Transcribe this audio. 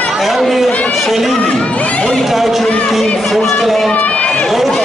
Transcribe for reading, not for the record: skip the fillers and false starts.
Elmir Cellini, Muay Thai Gym Team Vorstenland, Rood.